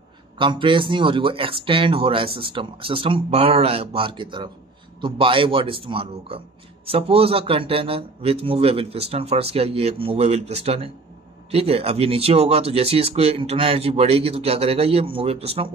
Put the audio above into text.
Compress नहीं हो रही, वो एक्सटेंड हो रहा है, सिस्टम बढ़ रहा है बाहर की तरफ, तो बाय वर्ड इस्तेमाल होगा। Suppose a container with movable piston, फर्ज किया ये एक मूवेबल पिस्टन है, ठीक है, अब ये नीचे होगा तो जैसे ही इसको इंटरनल एनर्जी बढ़ेगी तो क्या करेगा, ये मूवेबल पिस्टन।